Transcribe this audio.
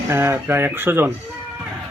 প্রায় 100 জন।